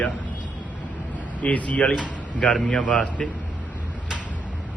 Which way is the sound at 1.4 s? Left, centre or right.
Left.